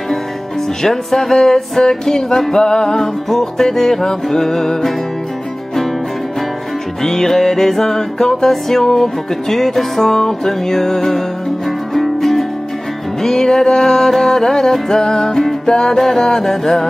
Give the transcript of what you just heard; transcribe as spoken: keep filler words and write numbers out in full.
Si je ne savais ce qui ne va pas pour t'aider un peu, je dirais des incantations pour que tu te sentes mieux. Di da da da da da da da da da da.